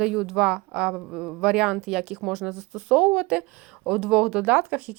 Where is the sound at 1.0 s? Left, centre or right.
Centre.